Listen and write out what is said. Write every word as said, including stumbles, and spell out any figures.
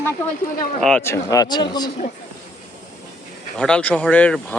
আচ্ছা আচ্ছা আচ্ছা। ঘাটাল শহরের।